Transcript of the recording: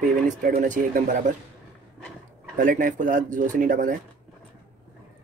Evenly spread होना चाहिए एकदम बराबर। पैलेट नाइफ को ज़्यादा ज़ोर से नहीं दबाना है।